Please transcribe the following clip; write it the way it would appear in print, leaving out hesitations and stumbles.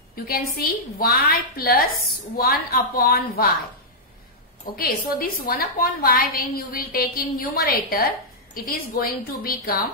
You can see y plus 1 upon y. Okay, so this 1 upon y, when you will take in numerator, it is going to become